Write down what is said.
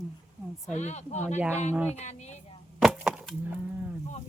เอาใส่ เอายางมา งานนี้